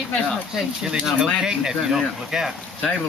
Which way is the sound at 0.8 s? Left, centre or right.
Centre.